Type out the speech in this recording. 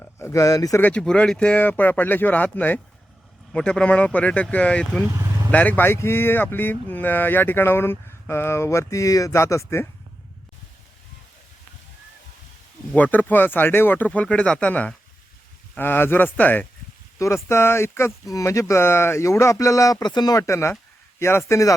निसर्गाची भुरळ इथे पडल्याशिवाय राहत नाही. मोठ्या प्रमाणावर पर्यटक इथून डायरेक्ट बाईक ही आपली या ठिकाणावरून वरती जात असते. वॉटरफॉल, सारडे वॉटरफॉलकडे जाताना जो रस्ता आहे तो रस्ता इतका म्हणजे एवढं आपल्याला प्रसन्न वाटतं ना या रस्त्याने.